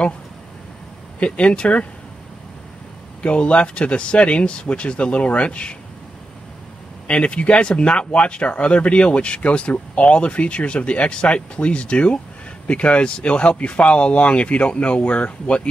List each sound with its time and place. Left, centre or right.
1.2 s speech: left
3.2 s speech: left
7.1 s speech: left